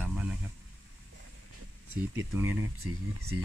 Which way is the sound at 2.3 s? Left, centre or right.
Right.